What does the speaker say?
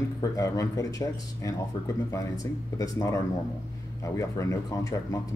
Run credit checks and offer equipment financing, but that's not our normal. We offer a no contract month to